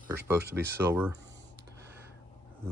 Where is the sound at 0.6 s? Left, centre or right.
Centre.